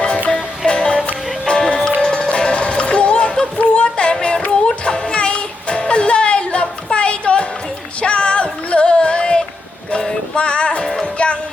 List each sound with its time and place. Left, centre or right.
0.3 s music: centre